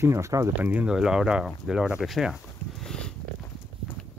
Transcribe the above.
Chinos, claro, dependiendo de la hora que sea.